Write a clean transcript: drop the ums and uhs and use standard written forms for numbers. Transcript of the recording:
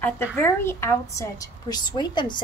At the very outset, persuade themselves.